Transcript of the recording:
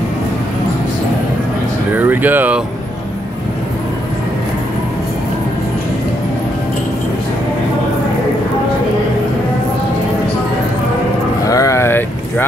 Here we go. All right, drop.